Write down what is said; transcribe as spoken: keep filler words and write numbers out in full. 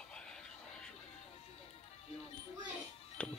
Double.